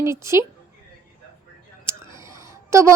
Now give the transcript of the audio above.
নিচ্ছি। তো।